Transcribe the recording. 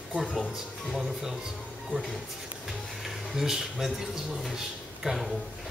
Kortland, Langeveld, Kortland. Dus mijn dichtersnaam is Karel.